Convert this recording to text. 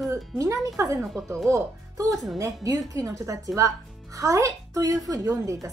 南風のことを当時のね、琉球の人たちはハエというふうに読んでいた。